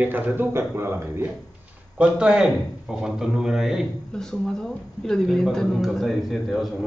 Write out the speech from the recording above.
Que hacer tú? Calcular la media. ¿Cuánto es n? ¿O cuántos números hay ahí? Lo suma todo y lo divide entre 3, 4, 5, 6, 7, 8, 9.